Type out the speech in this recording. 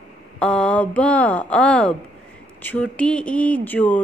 अ ब अब, छोटी ई जोड़।